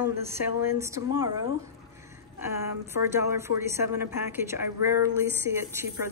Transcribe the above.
The sale ends tomorrow for $1.47 a package. I rarely see it cheaper.